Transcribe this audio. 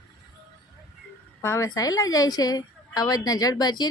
ભાવે સાયલા જાય છે. અવાજના જડબા ચીરી.